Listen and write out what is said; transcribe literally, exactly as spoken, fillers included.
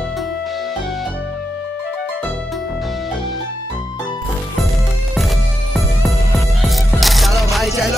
चलो भाई चलो।